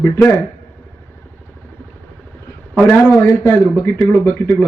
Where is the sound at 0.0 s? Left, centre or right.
Left.